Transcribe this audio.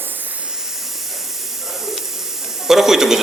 Порахуйте, будь ласка.